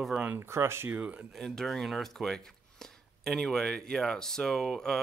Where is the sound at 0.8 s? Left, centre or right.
Centre.